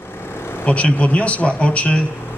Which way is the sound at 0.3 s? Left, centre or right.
Left.